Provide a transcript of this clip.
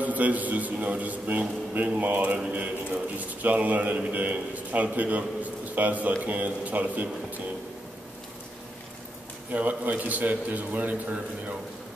Expectations just, you know, just bring them all every day, you know, just trying to learn every day and just trying to pick up as fast as I can and try to fit with the team. Yeah, like you said, there's a learning curve, and, you know,